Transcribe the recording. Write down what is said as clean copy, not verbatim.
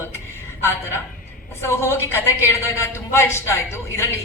ಆ ಥರ. ಸೊ ಹೋಗಿ ಕತೆ ಕೇಳಿದಾಗ ತುಂಬಾ ಇಷ್ಟ ಆಯ್ತು. ಇದರಲ್ಲಿ.